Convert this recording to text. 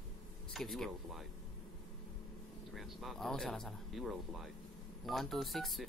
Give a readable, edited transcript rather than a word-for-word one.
Skip, skip. Eurofly. Transponder Oh, salah, salah. Eurofly. 126.